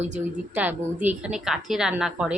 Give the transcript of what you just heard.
ওই দিকটায় বৌদি এখানে কাঠে রান্না করে।